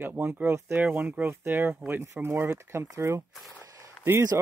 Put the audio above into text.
Got one growth there, one growth there, waiting for more of it to come through. These